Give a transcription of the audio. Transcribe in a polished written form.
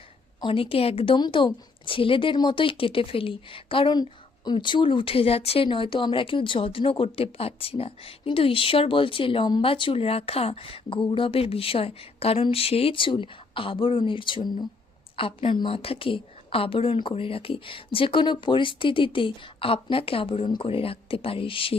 অনেকে একদম তো ছেলেদের মতোই কেটে ফেলি, কারণ চুল উঠে যাচ্ছে, নয়তো আমরা কেউ যত্ন করতে পারছি না। কিন্তু ঈশ্বর বলছে লম্বা চুল রাখা গৌরবের বিষয়, কারণ সেই চুল আবরণের জন্য আপনার মাথাকে আবরণ করে রাখে, যে কোনো পরিস্থিতিতে আপনাকে আবরণ করে রাখতে পারে সে।